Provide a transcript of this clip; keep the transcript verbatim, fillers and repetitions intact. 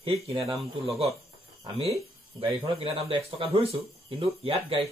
সেই কিনা দামটোৰ লগত আমি গাড়ীখনৰ কিনা দামটো এক্স টকা ধৰিছো, কিন্তু ইয়াত গাড়ী।